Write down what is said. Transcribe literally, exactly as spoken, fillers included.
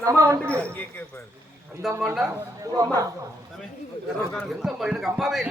அம்மா வந்துட்டு. அந்த அம்மாண்டா? உங்க அம்மா. எங்க அம்மா? எனக்கு அம்மாவே.